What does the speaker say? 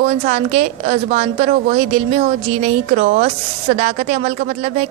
इंसान के ज़ुबान पर हो वही दिल में हो, जी नहीं, क्रॉस। सदाकत अमल का मतलब है।